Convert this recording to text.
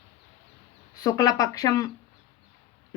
శుక్లపక్షం.